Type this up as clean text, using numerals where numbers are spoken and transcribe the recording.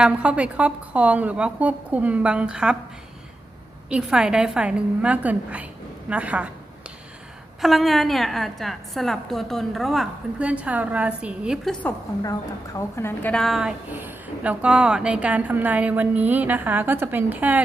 ามเข้าไปครอบครองหรือว่าควบคุมบังคับ อีกฝ่ายใดฝ่ายหนึ่งมากเกินไปนะคะ พลังงานเนี่ยอาจจะสลับตัวตนระหว่างเพื่อนๆชาวราศีพฤษภของเรากับเขาคนนั้นก็ได้ แล้วก็ในการทำนายในวันนี้นะคะ ก็จะเป็นแค่